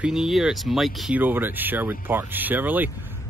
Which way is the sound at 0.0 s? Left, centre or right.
Centre.